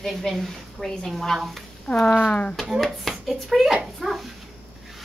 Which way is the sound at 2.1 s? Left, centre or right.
Left.